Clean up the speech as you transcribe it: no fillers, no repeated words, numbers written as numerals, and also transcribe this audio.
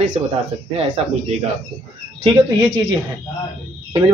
से बता सकते हैं, ऐसा कुछ देगा आपको, ठीक है। तो ये चीज़ें हैं।